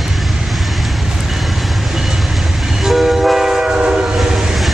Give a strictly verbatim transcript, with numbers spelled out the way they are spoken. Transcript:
(no speech)